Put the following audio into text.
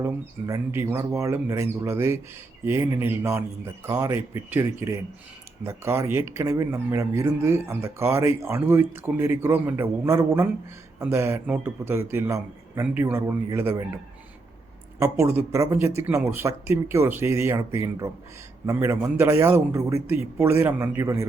நன்றி உணர்வாலும் நிறைந்துள்ளது. ஏனெனில் நான் இந்த காரை பெற்றிருக்கிறேன். இந்த கார் ஏற்கனவே நம்மிடம் இருந்து அந்த காரை அனுபவித்து கொண்டிருக்கிறோம் என்ற உணர்வுடன் அந்த நோட்டு புத்தகத்தில் நாம் நன்றி உணர்வுடன் எழுத வேண்டும். அப்பொழுது பிரபஞ்சத்துக்கு நாம் ஒரு சக்தி மிக்க ஒரு செய்தியை அனுப்புகின்றோம். நம்மிடம் வந்தடையாத ஒன்று குறித்து இப்பொழுதே நாம் நன்றியுடன்.